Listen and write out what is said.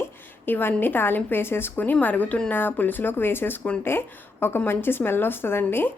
ఇవన్నీ తాలింపు వేసేసుకుని మరుగుతున్న పులుసులోకి వేసేసుకుంటే ఒక మంచి స్మెల్ వస్తుందండి.